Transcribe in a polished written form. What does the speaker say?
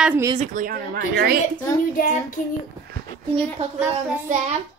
Has Musical.ly on her mind, right? Can you dab? Can you pucker on the stab?